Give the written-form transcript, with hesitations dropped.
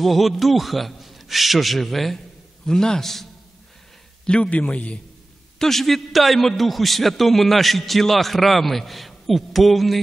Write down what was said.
Свого Духа, що живе в нас. Любі мої, тож віддаймо Духу Святому наші тіла храми у повний.